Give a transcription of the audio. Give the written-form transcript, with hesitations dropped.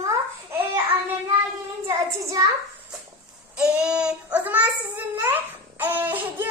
Annemler gelince açacağım. O zaman sizinle hediye.